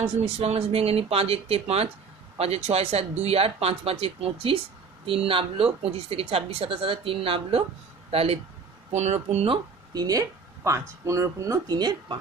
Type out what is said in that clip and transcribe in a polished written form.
মিশ্র ভগ্নাংশ ভেঙে নিই, 5 একে 5, 5 6 7 2 8, 5 5 25, 3 নামলো, 25 থেকে 26 27 27 3 নামলো, তাহলে 15 পূর্ণ 3-এর 5, 15 পূর্ণ 3-এর 5।